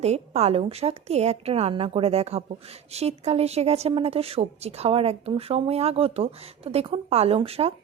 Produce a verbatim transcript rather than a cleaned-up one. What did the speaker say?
পালং শাক দিয়ে একটা রান্না করে দেখাবো। শীতকাল এসে গেছে মানে তো সবজি খাওয়ার একদম সময় আগত। তো দেখুন, পালং শাক।